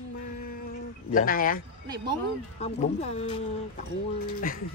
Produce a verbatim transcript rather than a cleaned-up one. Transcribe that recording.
Dạ. Này hả? Này bún. Không, bún cậu.